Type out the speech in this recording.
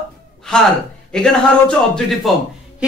হার, এখানে হার হচ্ছে objective form.